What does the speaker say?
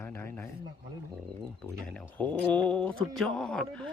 ไหนไหนโอ้โหตัวใหญ่เนี่ยโอ้โหสุดยอด